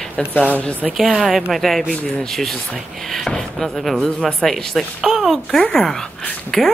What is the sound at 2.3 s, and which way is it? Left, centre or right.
Speech, centre.